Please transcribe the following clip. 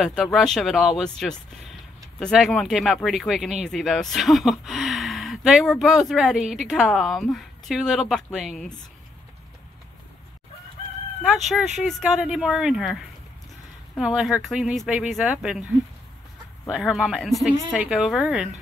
The rush of it all was just, the second one came out pretty quick and easy though, so they were both ready to come. Two little bucklings. Not sure she's got any more in her. I'm gonna let her clean these babies up and let her mama instincts take over and